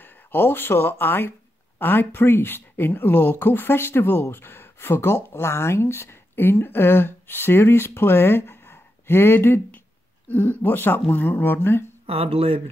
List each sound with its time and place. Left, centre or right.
0.0 s speech: left
10.2 s speech: left